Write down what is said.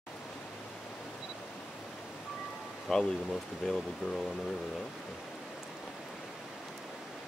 Probably the most available girl on the river, though. So.